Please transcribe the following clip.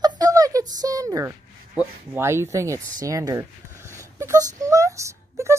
I feel like it's Sander. What? Why you think it's Sander? Because